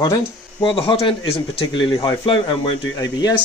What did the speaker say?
Hotend. While the hot end isn't particularly high flow and won't do ABS,